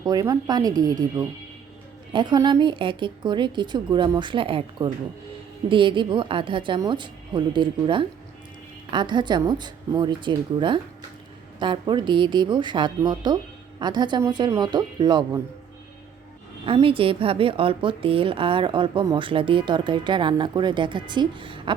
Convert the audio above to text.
পরিমাণ পানি দিয়ে দিব। এখন আমি এক এক করে কিছু গুঁড়া মশলা অ্যাড করব। দিয়ে দিব আধা চামচ হলুদের গুঁড়া, আধা চামচ মরিচের গুঁড়া, তারপর দিয়ে দিব স্বাদ মতো আধা চামচের মতো লবণ। আমি যেভাবে অল্প তেল আর অল্প মশলা দিয়ে তরকারিটা রান্না করে দেখাচ্ছি,